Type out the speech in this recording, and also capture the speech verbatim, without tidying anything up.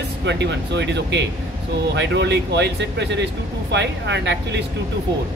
twenty-one, so it is okay. So hydraulic oil set pressure is two two five and actually is two two four.